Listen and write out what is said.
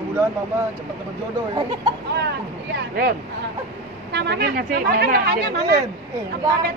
Mudah-mudahan Mama cepat dapat jodoh ya. Oh, iya. Leon. Nah, Mama, Pengen nggak sih Mama kan Mama doanya Mama. Pengen.